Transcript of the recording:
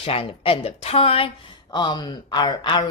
End of Time, our